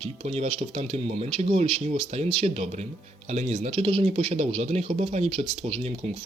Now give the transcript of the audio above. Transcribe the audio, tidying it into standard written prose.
Ponieważ to w tamtym momencie go olśniło, stając się dobrym, ale nie znaczy to, że nie posiadał żadnych obaw ani przed stworzeniem kung fu.